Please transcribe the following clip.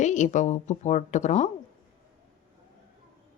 இப்போ உப்பு போட்டுக்கிறோம்.